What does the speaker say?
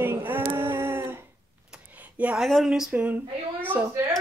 Yeah, I got a new spoon. Hey, you want to go upstairs?